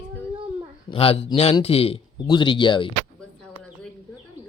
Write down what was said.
હા, ત્યાં નથી, ગુજરી ગયા આવી.